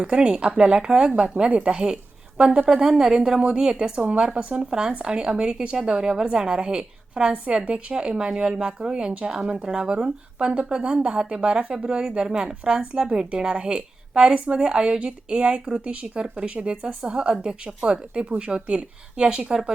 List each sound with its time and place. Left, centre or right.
0.0 s speech: centre
4.7 s speech: centre